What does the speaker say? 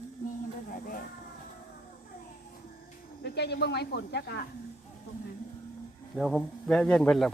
มีให้เบิ่งหลายแบบ หรือเจ้าจะเบิ่งไม้ผลจักอะตรงนั้น เดี๋ยวผมแวะเวียนเบิดละ